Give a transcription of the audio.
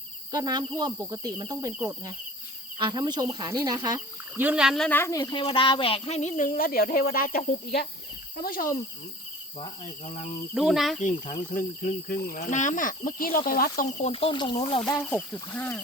ก็น้ำท่วมปกติมันต้องเป็นกรดไง อ่ะท่านผู้ชมขานี่นะคะ ยืนยันแล้วนะนี่เทวดาแหวกให้นิดนึงแล้วเดี๋ยวเทวดาจะหุบอีกอะท่านผู้ชม ว่าไอ้กำลัง ดูนะ กิ้งถังครึ่งครึ่งครึ่งแล้ว น้ำอ่ะเมื่อกี้เราไปวัดตรงโคนต้นตรงนู้นเราได้6.5